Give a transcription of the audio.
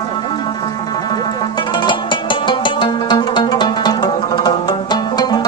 (no speech)